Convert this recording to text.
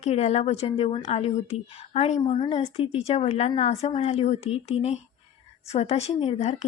किड्याला वचन देऊन आली होती आणि म्हणूनच ती तिच्या वडिलांना असं म्हणाली होती. तिने स्वतःशी निर्धार.